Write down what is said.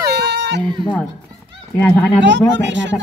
And it's ball. Pinasa ka number 4, pero nasa